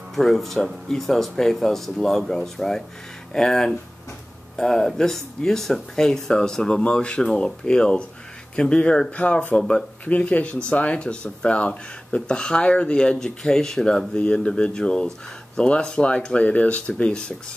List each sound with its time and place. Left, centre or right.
0.1 s speech: centre; by 9.6 s left
9.6 s speech: centre
10.0 s speech: left